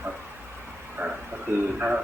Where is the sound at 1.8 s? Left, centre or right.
Centre.